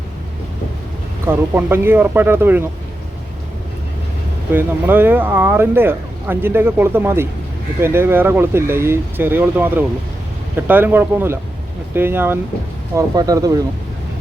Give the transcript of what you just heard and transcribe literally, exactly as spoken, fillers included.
കറുപ്പുണ്ടെങ്കിൽ ഉറപ്പായിട്ട് അടുത്ത് വിഴുങ്ങും. ഇപ്പോൾ നമ്മളൊരു ആറിന്റെ അഞ്ചിന്റെയൊക്കെ കൊളുത്ത് മതി. ഇപ്പോൾ എന്റെ വേറെ കൊളുത്തില്ല, ഈ ചെറിയ കൊളുത്ത് മാത്രമേ ഉള്ളൂ. ഇട്ടാലും കുഴപ്പമൊന്നുമില്ല. ഇട്ട് കഴിഞ്ഞാൽ അവൻ ഉറപ്പായിട്ട് അടുത്ത് വിഴുങ്ങും.